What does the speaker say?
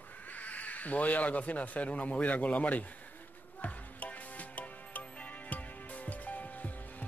Voy a la cocina a hacer una movida con la Mari.